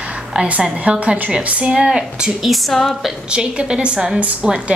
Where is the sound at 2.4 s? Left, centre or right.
Centre.